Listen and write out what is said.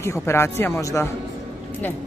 Nekih operacija možda? Ne.